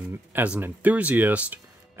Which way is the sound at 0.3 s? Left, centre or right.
Right.